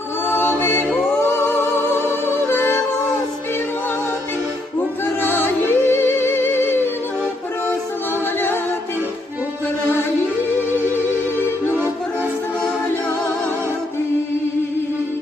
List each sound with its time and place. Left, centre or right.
0.3 s music: left
2.0 s music: left
5.2 s music: left
10.7 s music: left